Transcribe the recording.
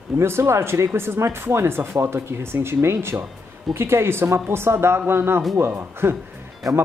O meu celular, eu tirei com esse smartphone essa foto aqui recentemente, ó. O que que é isso? É uma poça d'água na rua, ó. É uma